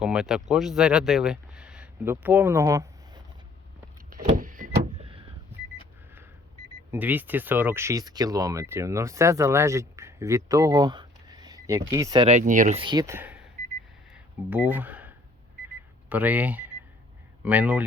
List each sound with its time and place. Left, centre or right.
0.0 s speech: centre
4.1 s vehicle: right
6.9 s speech: centre
14.1 s a sound: centre
16.0 s speech: centre